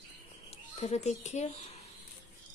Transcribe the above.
फिर देखिए।